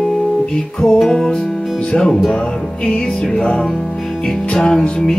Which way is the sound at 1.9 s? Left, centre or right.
Centre.